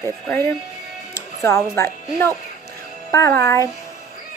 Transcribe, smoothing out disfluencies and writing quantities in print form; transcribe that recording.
Fifth grader. So I was like, nope, bye-bye.